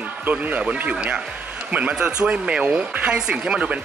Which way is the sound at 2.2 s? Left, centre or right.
Right.